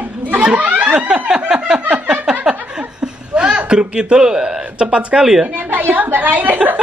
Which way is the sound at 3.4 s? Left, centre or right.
Centre.